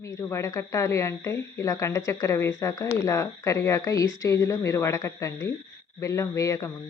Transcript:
మీరు వడకట్టాలి అంటే ఇలా కండ చక్కెర వేసాక ఇలా కరిగాక ఈ స్టేజ్లో మీరు వడకట్టండి, బెల్లం వేయకముందు.